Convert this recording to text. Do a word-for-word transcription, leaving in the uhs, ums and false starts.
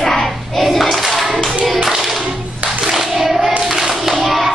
Right. Isn't it fun to be here with me?